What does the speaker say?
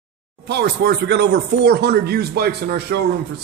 Powersports, we got over 400 used bikes in our showroom for